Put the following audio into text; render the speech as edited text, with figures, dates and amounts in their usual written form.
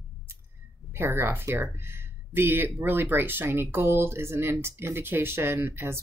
Paragraph here. The really bright, shiny gold is an indication, as